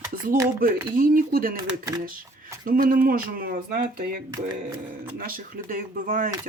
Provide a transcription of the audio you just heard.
злоби, її нікуди не викинеш. Ну, ми не можемо, знаєте, якби наших людей вбивають.